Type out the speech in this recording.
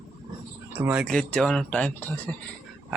કે મારે ઘેર જવાનો ટાઈમ થશે.